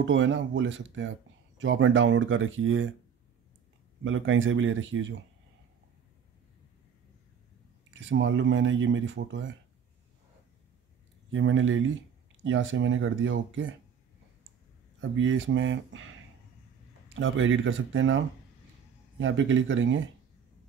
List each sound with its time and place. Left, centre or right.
0.0 s speech: right
4.0 s speech: right
7.9 s speech: right
11.3 s speech: right
15.0 s speech: right
17.1 s speech: right